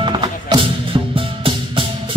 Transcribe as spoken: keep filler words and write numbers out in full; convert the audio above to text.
(no speech)